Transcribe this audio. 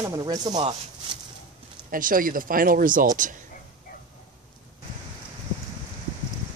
I'm going to rinse them off and show you the final result.